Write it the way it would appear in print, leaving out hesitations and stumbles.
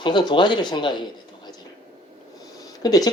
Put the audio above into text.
항상 두 가지를 생각해야 돼, 두 가지를. 근데.